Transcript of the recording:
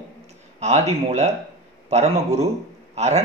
ஆதிமூல பரமகுரு அரண்.